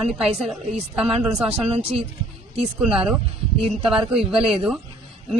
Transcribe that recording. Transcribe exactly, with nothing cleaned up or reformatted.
పైసలు ఇస్తామని రెండు సంవత్సరాల నుంచి తీసుకున్నారు, ఇంతవరకు ఇవ్వలేదు.